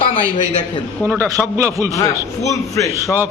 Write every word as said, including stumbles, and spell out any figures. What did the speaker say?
নাই ভাই, দেখেন। কোনোটা, সবগুলো ফুল ফ্রেশ। হ্যাঁ, ফুল ফ্রেশ। সব।